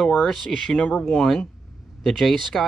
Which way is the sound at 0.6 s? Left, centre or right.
Centre.